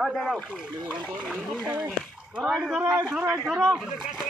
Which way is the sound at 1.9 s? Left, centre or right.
Centre.